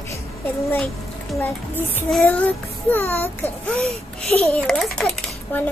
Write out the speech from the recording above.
Like this looks like. Let's put one.